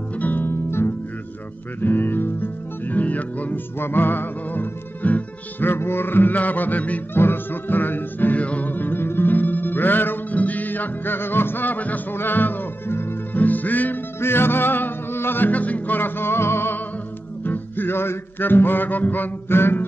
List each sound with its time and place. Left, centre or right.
0.2 s music: left
5.7 s music: left
14.2 s music: left